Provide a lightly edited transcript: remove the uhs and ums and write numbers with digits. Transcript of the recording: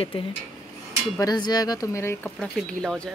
लेते हैं कि बरस जाएगा तो मेरा ये कपड़ा फिर गीला हो जाएगा।